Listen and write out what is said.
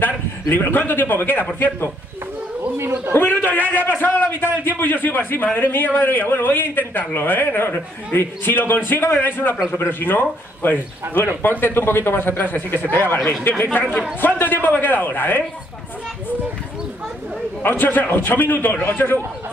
¿Cuánto tiempo me queda, por cierto? Un minuto. Un minuto, ya ha pasado la mitad del tiempo y yo sigo así. Madre mía, madre mía. Bueno, voy a intentarlo, ¿eh? No, no. Y si lo consigo me dais un aplauso, pero si no, pues bueno, ponte tú un poquito más atrás así que se te vea. Vale, bien, tranquilo. ¿Cuánto tiempo me queda ahora, eh? 8 minutos, 8 segundos.